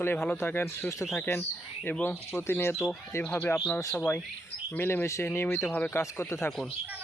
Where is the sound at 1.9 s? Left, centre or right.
Left.